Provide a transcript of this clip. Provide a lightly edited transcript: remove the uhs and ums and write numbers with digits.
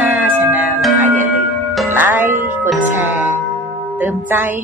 Channel นะคะ อย่าลืมกดไลค์กดแชร์ เติมใจ